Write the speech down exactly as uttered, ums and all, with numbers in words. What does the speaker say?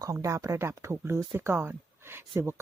ของดาวประดับถูกรื้อเสียก่อน ศิว